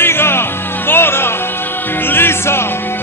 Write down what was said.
Mora, Lisa.